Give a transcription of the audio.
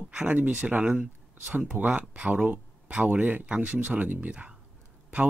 하나님이시라는 선포가 바로 바울의 양심선언입니다.